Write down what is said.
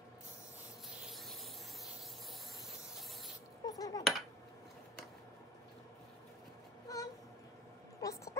Ooh, smell good. Then, rest.